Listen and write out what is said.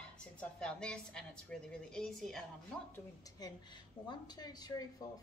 Since I found this, and it's really, really easy, and I'm not doing 10, 1, 2, 3, 4,